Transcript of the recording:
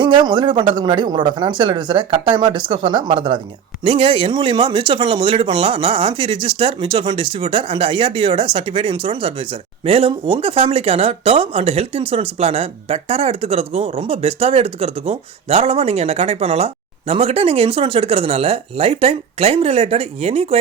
நீங்கள் முதலீடு பண்ணுறதுக்கு முன்னாடி உங்களோட ஃபினான்ஷியல் அட்வைசரை கட்டாயமாக டிஸ்கஸ் பண்ண மறந்துடாதீங்க. நீங்கள் என் மூலியமா மியூச்சுவல் ஃபண்டில் முதலீடு பண்ணலாம். நான் AMFI register mutual fund distributor and ஐஆர்டிஏயோட certified insurance advisor. மேலும் உங்கள் ஃபேமிலிக்கான term and health insurance பிளானை பெட்டராக எடுத்துக்கிறதுக்கும் ரொம்ப பெஸ்ட்டாகவே எடுத்துக்கிறதுக்கும் தாராளமாக நீங்கள் என்ன கான்டாக்ட் பண்ணலாம். நம்மக்கிட்ட நீங்கள் இன்சூரன்ஸ் எடுக்கிறதுனால life time claim related any.